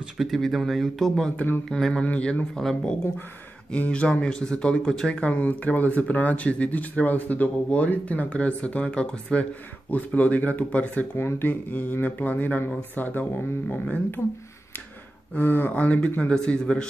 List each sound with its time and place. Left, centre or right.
0.2 s speech: centre
1.3 s speech: left
1.7 s speech: centre
2.0 s speech: left
2.5 s speech: centre
5.2 s speech: left
11.1 s speech: left
15.3 s speech: left; by 16.8 s centre